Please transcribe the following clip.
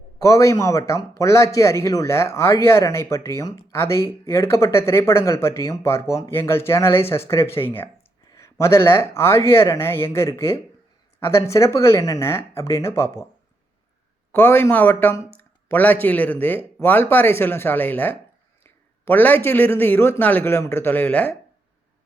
கோவை மாவட்டம் பொள்ளாச்சி அருகில் உள்ள ஆழியார் அணை பற்றியும் அதை எடுக்கப்பட்ட திரைப்படங்கள் பற்றியும் பார்ப்போம். எங்கள் சேனலை சப்ஸ்கிரைப் செய்யுங்க. முதல்ல ஆழியார் அணை எங்கே இருக்குது, அதன் சிறப்புகள் என்னென்ன அப்படின்னு பார்ப்போம். கோவை மாவட்டம் பொள்ளாச்சியிலிருந்து வால்பாறை செல்லும் சாலையில் பொள்ளாச்சியிலிருந்து 24 கிலோமீட்டர் தொலைவில்.